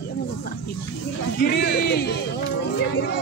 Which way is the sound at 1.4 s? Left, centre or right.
Centre.